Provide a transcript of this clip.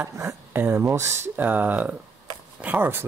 And most powerfully.